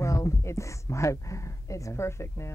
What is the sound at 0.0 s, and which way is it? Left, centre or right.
Speech, left.